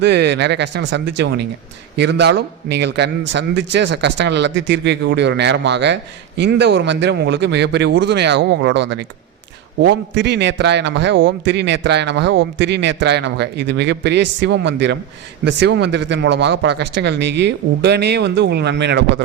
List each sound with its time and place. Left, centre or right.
0.0 s a man's voice: right